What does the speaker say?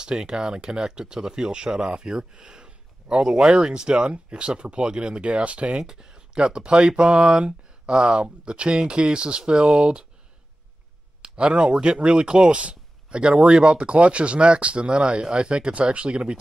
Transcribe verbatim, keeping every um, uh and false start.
Tank on and connect it to the fuel shutoff here. All the wiring's done, except for plugging in the gas tank. Got the pipe on, um, the chain case is filled. I don't know, we're getting really close. I gotta worry about the clutches next, and then I, I think it's actually gonna be